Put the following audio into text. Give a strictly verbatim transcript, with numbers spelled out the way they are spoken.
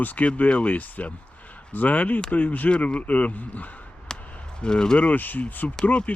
Скидує листя. Взагалі-то інжир е, е, вирощують в субтропіках.